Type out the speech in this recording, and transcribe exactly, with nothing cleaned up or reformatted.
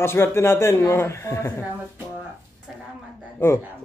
Swerte natin. Salamat po, salamat po. Salamat, Daddy. Oh. Salamat.